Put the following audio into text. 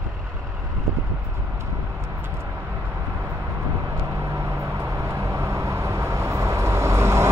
(no speech)